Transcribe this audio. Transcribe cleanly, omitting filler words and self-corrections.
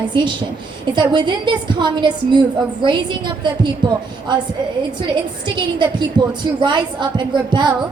Is that within this communist move of raising up the people, sort of instigating the people to rise up and rebel.